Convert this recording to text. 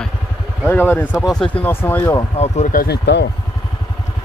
Aí, galerinha, só pra vocês terem noção aí, ó, a altura que a gente tá, ó.